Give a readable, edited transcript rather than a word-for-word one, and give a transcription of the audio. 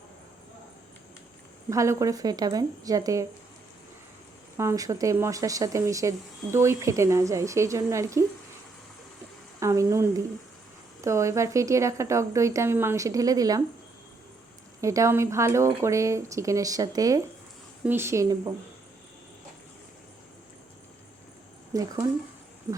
ভালো করে ফেটাবেন যাতে মাংসতে মশলার সাথে মিশে দই ফেটে না যায়, সেই জন্য আর কি আমি নুন দিই। তো এবার ফেটিয়ে রাখা টক দইটা আমি মাংসে ঢেলে দিলাম। এটাও আমি ভালো করে চিকেনের সাথে মিশিয়ে নেব। দেখুন।